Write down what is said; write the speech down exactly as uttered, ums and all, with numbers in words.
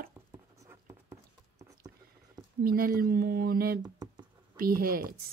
من المنبهات.